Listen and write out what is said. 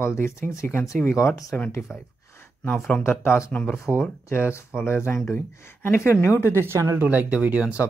All these things, you can see we got 75. Now from the task number 4, just follow as I'm doing. And if you're new to this channel, do like the video and subscribe.